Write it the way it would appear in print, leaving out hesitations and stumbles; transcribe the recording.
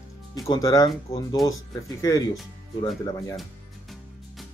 Y contarán con dos refrigerios durante la mañana.